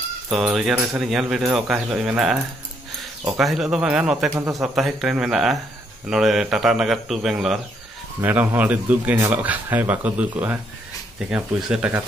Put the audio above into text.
ᱛᱚ ᱨᱤᱡᱟᱨᱵᱷᱮᱥᱚᱱ ᱧᱮᱞ ᱵᱤᱰᱟᱹᱣ ᱚᱠᱟ ᱦᱤᱞᱳᱜ ᱢᱮᱱᱟᱜᱼᱟ, ᱚᱠᱟ ᱦᱤᱞᱳᱜ ᱫᱚ ᱵᱟᱝᱟ, ᱱᱚᱛᱮ ᱠᱷᱚᱱ ᱫᱚ ᱥᱟᱯᱛᱟᱦᱤᱠ ᱴᱨᱮᱱ ᱢᱮᱱᱟᱜᱼᱟ ᱱᱚᱰᱮ ᱴᱟᱴᱟ ᱱᱟᱜᱟᱨ ᱴᱩ ᱵᱮᱝᱜᱟᱞᱳᱨ᱾ ᱢᱮᱰᱟᱢ ᱦᱚᱸ ᱟᱹᱰᱤ ᱫᱩᱠ ᱜᱮ ᱧᱮᱞᱚᱜ ᱠᱟᱱᱟᱭ, ᱵᱟᱠᱚ ᱫᱩᱠᱚᱜᱼᱟ, ᱪᱤᱠᱟᱹ ᱯᱩᱭᱥᱟᱹ ᱴᱟᱠᱟ᱾